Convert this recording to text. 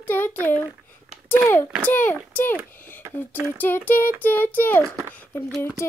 Do do do do do do do do do do do do.